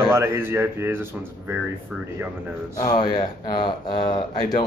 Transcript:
A lot of hazy IPAs. This one's very fruity on the nose. Oh yeah, I don't.